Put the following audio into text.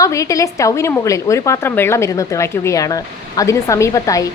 ആ വീട്ടിലെ സ്റ്റൗവിന് മുകളിൽ ഒരു പാത്രം വെള്ളമിരുന്ന് തിളയ്ക്കുകയാണ്. അതിനു സമീപത്തായി